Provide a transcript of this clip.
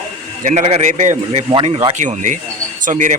జనరల్గా రేపు మార్నింగ్ రాఖీ ఉంది. సో మీరు.